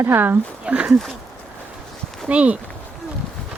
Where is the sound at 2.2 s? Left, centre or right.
Right.